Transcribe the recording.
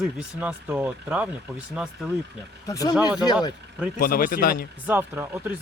З 18 травня по 18 липня. Держава Так что мне дала делать? прийти самостійно. Поновити дані. Завтра.